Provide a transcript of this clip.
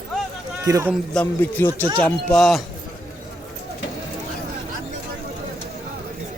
কিরকম দাম বিক্রি হচ্ছে চাম্পা?